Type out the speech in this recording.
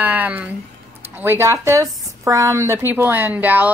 We got this from the people in Dallas.